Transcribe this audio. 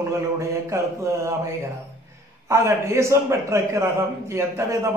நூல்களுடைய கருத்து அமைகிறது. ஆக நேசம் பெற்ற கிரகம் எந்த விதமான